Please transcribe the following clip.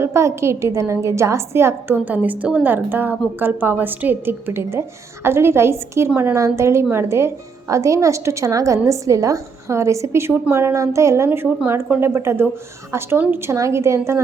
ಸ್ವಲ್ಪ ಅಕ್ಕಿ ಇಟ್ಟಿದ್ದೆ, ನನಗೆ ಜಾಸ್ತಿ ಆಗ್ತು ಅಂತ ಅನ್ನಿಸ್ತು. ಒಂದು ಅರ್ಧ ಮುಕ್ಕಾಲು ಪಾವಷ್ಟು ಎತ್ತಿಟ್ಬಿಟ್ಟಿದ್ದೆ. ಅದರಲ್ಲಿ ರೈಸ್ ಖೀರ್ ಮಾಡೋಣ ಅಂತ ಹೇಳಿ ಮಾಡಿದೆ. ಅದೇನು ಅಷ್ಟು ಚೆನ್ನಾಗಿ ಅನ್ನಿಸ್ಲಿಲ್ಲ. ರೆಸಿಪಿ ಶೂಟ್ ಮಾಡೋಣ ಅಂತ ಎಲ್ಲನೂ ಶೂಟ್ ಮಾಡಿಕೊಂಡೆ, ಬಟ್ ಅದು ಅಷ್ಟೊಂದು ಚೆನ್ನಾಗಿದೆ ಅಂತ.